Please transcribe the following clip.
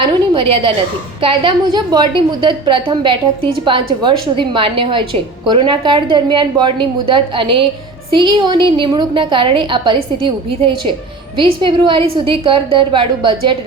કાનૂની મર્યાદા નથી. કાયદા મુજબ બોર્ડની મુદત પ્રથમ બેઠકથી જ 5 વર્ષ સુધી માન્ય હોય છે. કોરોના કાળ દરમિયાન બોર્ડની મુદત અને સીઈઓની નિમણૂકના કારણે આ પરિસ્થિતિ ઊભી થઈ છે. 20 ફેબ્રુઆરી સુધી કર દરવાળું બજેટ.